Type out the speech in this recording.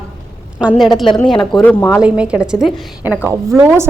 அந்த இடத்துல இருந்து எனக்கு ஒரு மாலையுமே கிடச்சிது. எனக்கு அவ்வளோ.